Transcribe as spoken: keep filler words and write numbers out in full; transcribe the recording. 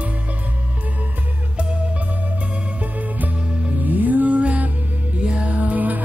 You wrap your